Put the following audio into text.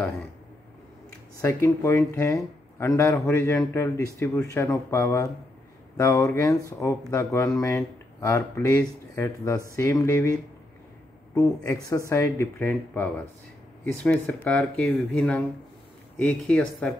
हैं। Second point है, under horizontal distribution of power the organs of the government are placed at the same level to exercise different powers. इसमें सरकार के विभिन्न अंग एक ही स्तर।